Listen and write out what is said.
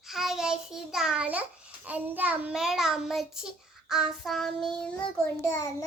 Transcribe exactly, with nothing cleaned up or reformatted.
Hi guys, ഇതാണ് എന്റെ അമ്മയുടെ അമ്മച്ചി ആസാമിൽ നിന്ന് കൊണ്ടുവന്ന.